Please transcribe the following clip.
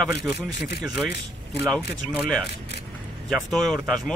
Να βελτιωθούν οι συνθήκες ζωής του λαού και της νεολαίας. Γι' αυτό ο εορτασμός.